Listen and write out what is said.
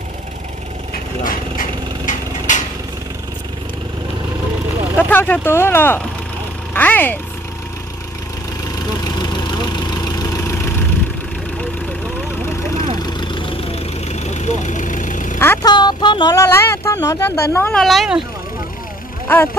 Có thau cho tú rồi. Ai? À thau nó lo lấy, thau nó cho tới nó lo lấy mà. À.